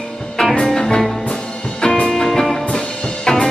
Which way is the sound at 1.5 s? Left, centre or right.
Left.